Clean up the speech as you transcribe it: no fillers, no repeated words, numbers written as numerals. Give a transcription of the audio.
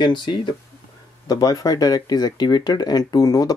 You can see the Wi-Fi Direct is activated, and to know the